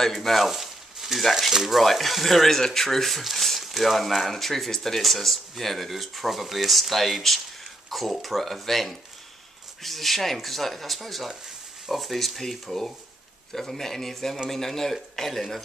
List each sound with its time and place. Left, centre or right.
0.0 s speech: centre
0.5 s a sound: centre
1.5 s speech: centre